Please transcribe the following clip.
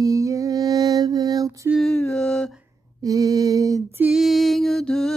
Est vertueux et digne de.